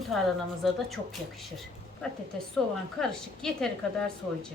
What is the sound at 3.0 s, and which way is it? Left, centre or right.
Speech, centre.